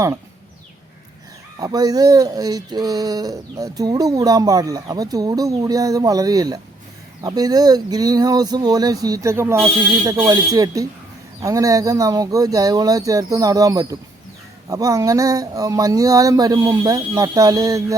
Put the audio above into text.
അപ്പോൾ ഇത് ചൂട് കൂടാൻ പാടില്ല. അപ്പോൾ ചൂട് കൂടിയാൽ ഇത് വളരുകയില്ല. അപ്പോൾ ഇത് ഗ്രീൻ ഹൗസ് പോലെ ഷീറ്റൊക്കെ, പ്ലാസ്റ്റിക് ഷീറ്റൊക്കെ വലിച്ചു കെട്ടി അങ്ങനെയൊക്കെ നമുക്ക് ജൈവവളം ചേർത്ത് നടുവാൻ പറ്റും. അപ്പോൾ അങ്ങനെ മഞ്ഞുകാലം വരും മുമ്പേ നട്ടാൽ.